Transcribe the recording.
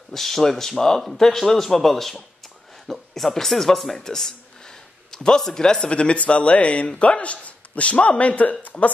שלא לשמה, מתוך שלא לשמה בא לשמה. נו, איז על פי חסידות וואס מיינט עס? וואס איז גרעסער ווי די מצוה אליין? גארנישט. לשמה מיינט, וואס.